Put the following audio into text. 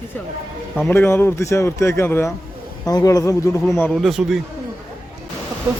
നമ്മുടെ കിണർ വൃത്തിയാക്കിയാൽ നമുക്ക് വെള്ളത്തിന് ബുദ്ധിമുട്ട് ഫുള്ള് മാറും അല്ലേ ശ്രുതി? അപ്പോൾ.